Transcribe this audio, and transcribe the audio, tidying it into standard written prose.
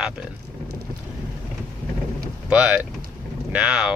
Happen. But now